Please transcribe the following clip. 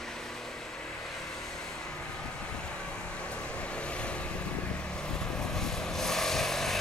(no speech)